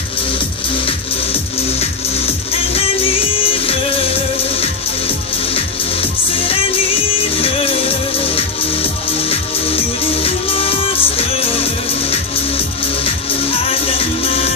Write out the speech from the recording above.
And I need her. Said I need her. Beautiful monster. I don't mind.